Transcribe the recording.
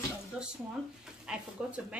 On this one, I forgot to mention.